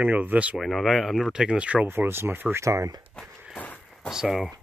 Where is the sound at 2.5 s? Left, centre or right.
Right.